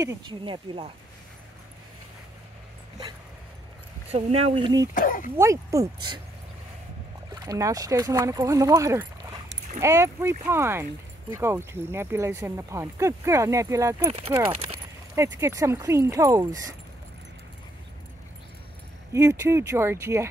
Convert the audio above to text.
Didn't you, Nebula? So now we need white boots. And now she doesn't want to go in the water. Every pond we go to, Nebula's in the pond. Good girl, Nebula, good girl. Let's get some clean toes. You too, Georgia.